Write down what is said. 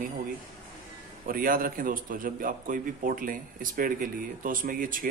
होगी। और याद रखें दोस्तों, जब आप कोई भी पोट लें इस पेड़ के लिए तो उसमें ये छेद।